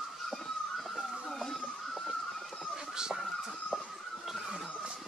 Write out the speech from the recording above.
还不是啊，走。